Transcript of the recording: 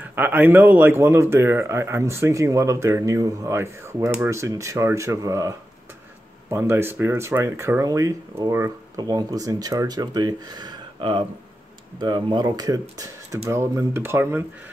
I know, like, one of their, I'm thinking one of their new, like, whoever's in charge of Bandai Spirits right currently, or the one who's in charge of the model kit development department.